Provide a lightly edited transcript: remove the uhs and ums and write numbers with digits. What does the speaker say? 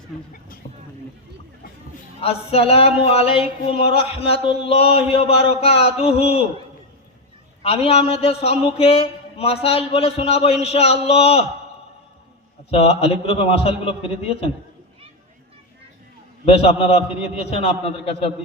আসসালামু আলাইকুম রহমতুল্লাহি বারাকাতুহু। আমি আপনাদের সম্মুখে মাসাইল বলে শোনাবো ইনশাআল্লাহ। আচ্ছা, আলিফ গ্রুপে মাসাইলগুলো ফিরিয়ে দিয়েছেন? বেশ, আপনারা ফিরিয়ে দিয়েছেন, আপনাদের কাছে।